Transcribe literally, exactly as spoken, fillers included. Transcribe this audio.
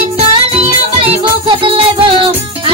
তোরে ভাই বুকত লাইব।